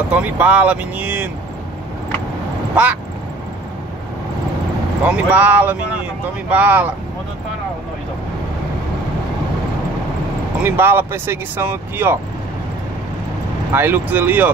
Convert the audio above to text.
Tome bala, menino. Pá! Tome bala, menino. Tome bala. Tome bala, perseguição aqui, ó. Hilux ali, ó.